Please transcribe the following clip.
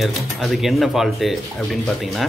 இருக்கும். அதுக்கு என்ன ஃபால்ட்டு அப்படின்னு பார்த்தீங்கன்னா,